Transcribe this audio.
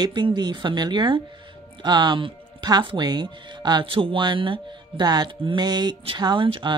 Shaping the familiar pathway to one that may challenge us.